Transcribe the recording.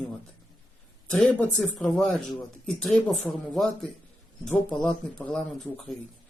Треба це впроваджувати і треба формувати двопалатний парламент в Україні.